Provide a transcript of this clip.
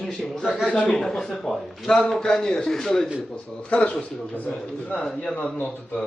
Уже Так, а чого? самі не посипають. Да, ну конечно, целый день послал. Хорошо, Сережа, давай. Я на одно вот это.